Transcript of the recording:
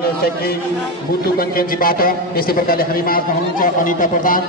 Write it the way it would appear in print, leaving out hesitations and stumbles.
Secretary बुद्धु कन्स्टिट्युएन्सीबाट। त्यस्तै प्रकारले हामी माझमा हुनुहुन्छ अनिता प्रधान।